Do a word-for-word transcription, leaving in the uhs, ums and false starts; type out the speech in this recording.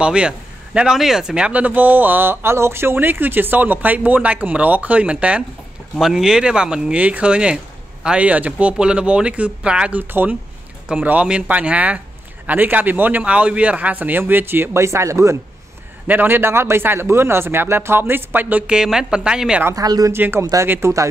របស់វាអ្នកនរនេះសម្រាប់ Lenovo L O Q នេះគឺជាសូន្យម្ភៃបួនដែលកម្រឃើញមែនតើមិនងាយទេបាទមិនងាយឃើញទេហើយចំពោះពួក Lenovo នេះគឺប្រើគឺធន់កម្រមានបញ្ហាអានេះកាលពីមុនខ្ញុំឲ្យវារហស្សនាមវាជាបីខ្សែល្បឿនអ្នកនរនេះដឹងអត់បីខ្សែល្បឿនសម្រាប់ laptop នេះ spec ដូចគេមែនប៉ុន្តែខ្ញុំមានអារម្មណ៍ថាលឿនជាងកុំព្យូទ័រគេទូទៅ។